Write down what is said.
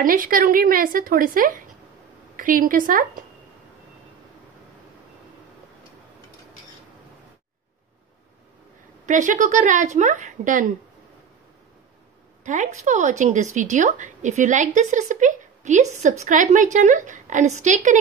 Garnish करूंगी मैं इसे थोड़े से क्रीम के साथ। Pressure cooker rajma done. Thanks for watching this video. If you like this recipe, please subscribe my channel and stay connected.